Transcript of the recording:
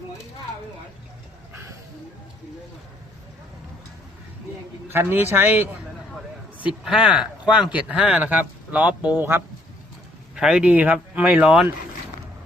คันนี้ใช้ 15 กว้าง 75 นะครับ ล้อโปรครับ ใช้ดีครับ ไม่ร้อน